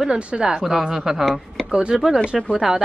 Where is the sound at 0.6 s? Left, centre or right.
Centre.